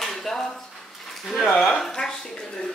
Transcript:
Inderdaad. Ja. Hartstikke leuk.